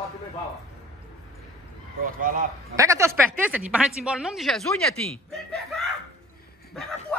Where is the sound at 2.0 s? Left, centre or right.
Right.